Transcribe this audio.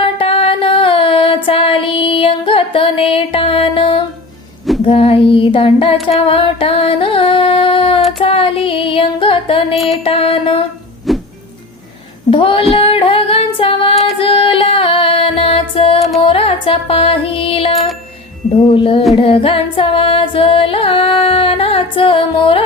वाटान चाली अंगत नेटान. गाई दांडाच्या वाटान चाली अंगत नेटान. ढोल ढगांचा वाजला, नाच मोराचा पाहिला. ढोल ढगांचा वाजला, नाच मोरा.